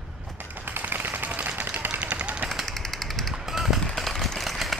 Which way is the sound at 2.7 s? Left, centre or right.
Centre.